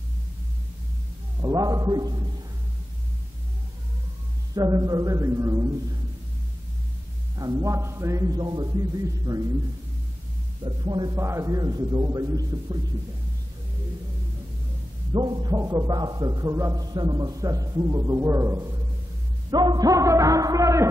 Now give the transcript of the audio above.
A lot of preachers sit in their living rooms and watch things on the TV screen that 25 years ago they used to preach against. Don't talk about the corrupt cinema cesspool of the world. Don't talk about bloody